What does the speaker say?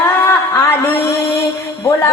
आली. बोला.